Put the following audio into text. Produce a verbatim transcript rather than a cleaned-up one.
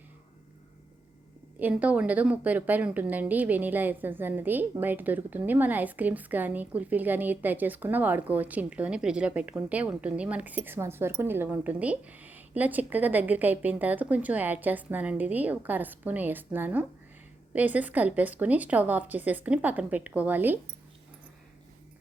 ఎంతో ఉండదు, ముప్పై రూపాయలు ఉంటుందండి వెనీలా ఎసెన్స్ అన్నది బయట దొరుకుతుంది. మన ఐస్ క్రీమ్స్ కానీ కుల్ఫీలు కానీ ఏది తయారు చేసుకున్నా వాడుకోవచ్చు. ఇంట్లోనే ఫ్రిడ్జ్లో పెట్టుకుంటే ఉంటుంది, మనకి సిక్స్ మంత్స్ వరకు నిల్వ ఉంటుంది. ఇలా చిక్కగా దగ్గరికి అయిపోయిన తర్వాత కొంచెం యాడ్ చేస్తున్నానండి. ఇది ఒక అర స్పూన్ వేస్తున్నాను. వేసేసి కలిపేసుకుని స్టవ్ ఆఫ్ చేసేసుకుని పక్కన పెట్టుకోవాలి.